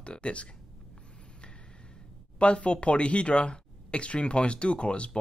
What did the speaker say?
the disk. But for polyhedra, extreme points do correspond.